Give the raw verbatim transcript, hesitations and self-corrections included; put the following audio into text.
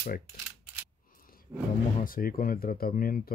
Perfecto. Vamos a seguir con el tratamiento.